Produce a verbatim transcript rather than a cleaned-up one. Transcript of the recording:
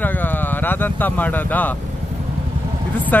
ರಾದಂತ ಮಾಡೋದಾ ಇದು.